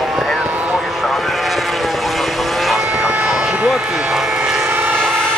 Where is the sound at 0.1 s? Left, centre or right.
Centre.